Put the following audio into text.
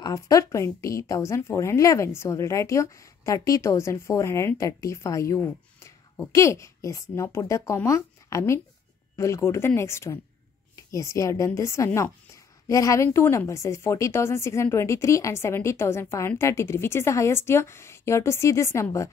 After 20,411. So I will write here 30,435. Okay, yes, now put the comma. I mean, we'll go to the next one. Yes, we have done this one. Now we are having two numbers, 40,623 and 70,533. Which is the highest here? You have to see this number.